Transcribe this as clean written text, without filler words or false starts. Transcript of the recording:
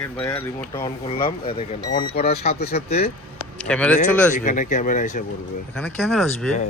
ভাইয়া, রিমোটটা অন করলাম, এই দেখেন, অন করার সাথে সাথে ক্যামেরা চলে আসবে। এখানে ক্যামেরা এসে পড়বে। এখানে ক্যামেরা আসবে। হ্যাঁ।